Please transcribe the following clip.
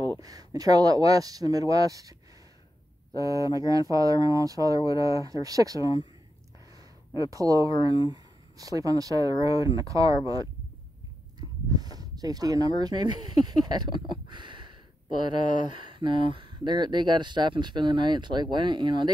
We traveled out west, to the Midwest. My grandfather, my mom's father would, there were six of them. They would pull over and sleep on the side of the road in the car, but safety in numbers, maybe? I don't know. But, no, they got to stop and spend the night. It's like, why don't, you know, they